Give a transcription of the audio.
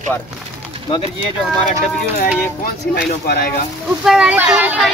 पर। मगर ये जो हमारा W है ये कौन सी लाइनों पर आएगा? ऊपर वाले तीन पर।